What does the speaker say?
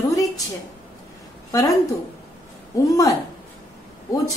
જરૂરી જ છે, પરંતુ ઉંમર ઓછા.